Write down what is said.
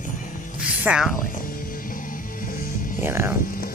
Fouling. You know.